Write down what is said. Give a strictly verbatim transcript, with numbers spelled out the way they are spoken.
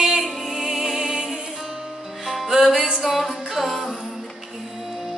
Love is gonna come again.